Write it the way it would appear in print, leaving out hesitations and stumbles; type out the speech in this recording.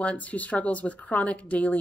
Once who struggles with chronic daily